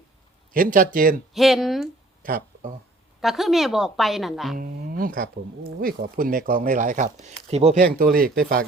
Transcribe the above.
เห็นชัดเจน เห็น ครับอ๋อ ก็คือแม่บอกไปนั่นล่ะ อืมครับผมอุ้ยขอบคุณแม่กองหลายๆครับ ที่บ่แพงตัวเลขไปฝาก